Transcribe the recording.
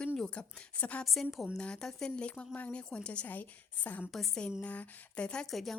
ขึ้นอยู่กับสภาพเส้นผมนะ ถ้าเส้นเล็กมากๆเนี่ยควรจะใช้ 3%นะ แต่ถ้าเกิดยัง